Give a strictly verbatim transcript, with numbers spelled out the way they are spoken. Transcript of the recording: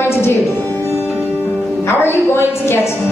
To do? How are you going to get